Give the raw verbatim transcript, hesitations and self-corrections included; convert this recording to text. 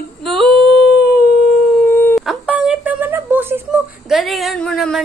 No! Ang pangit naman na boses mo. Galingan mo naman.